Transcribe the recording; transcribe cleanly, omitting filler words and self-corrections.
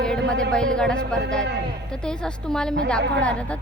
खेडमध्ये बैलगाडा स्पर्धा आहेत, तर तेच आज तुम्हाला मी दाखवणार आहे. तर.